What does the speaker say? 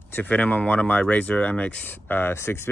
To fit them on one of my RZR MX 650.